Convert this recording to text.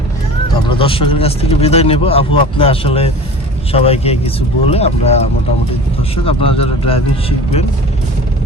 তো আমরা দর্শকের কাছ থেকে বিদায় নেব। আপু, আপনি আসলে সবাইকে কিছু বলে আমরা মোটামুটি, দর্শক আপনারা যারা ড্রাইভিং শিখবেন।